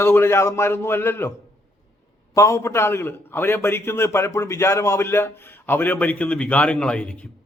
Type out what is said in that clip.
ഉന്നതകുലജാതന്മാരൊന്നും അല്ലല്ലോ, പാവപ്പെട്ട ആളുകൾ. അവരെ ഭരിക്കുന്നത് പലപ്പോഴും വിചാരമാവില്ല, അവരെ ഭരിക്കുന്നത് വികാരങ്ങളായിരിക്കും.